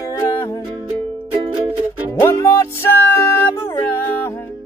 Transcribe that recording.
Around. One more time around.